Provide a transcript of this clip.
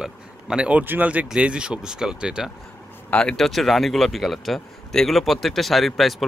মানে অরিজিনাল যে গ্লেজি সবুজ কালারটা এটা, আর এটা হচ্ছে রানী গোলাপি কালারটা। তো এগুলো প্রত্যেকটা শাড়ির প্রাইস পড়বে।